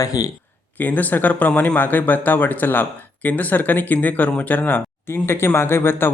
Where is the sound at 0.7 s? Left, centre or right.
Left.